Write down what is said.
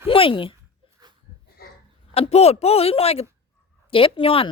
ห่วย อันโพดโพจักหน่อยก็เจ็บย้อน